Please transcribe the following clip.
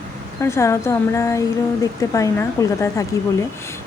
কারণ সাধারণত আমরা এগুলো দেখতে পাই না, কলকাতায় থাকি বলে।